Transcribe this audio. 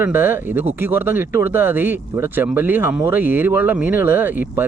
ഉണ്ട്. ഇത് ഹുക്കി കോർത്തങ്ങ് ഇട്ട് കൊടുത്താൽ മതി. ഇവിടെ ചെമ്പല്ലി, ഹമ്മൂറ്, ഏരി പോലുള്ള മീനുകൾ ഈ